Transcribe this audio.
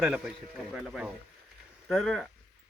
वापरायला पाहिजे शेतकऱ्यांनी. वापरायला पाहिजे. तर.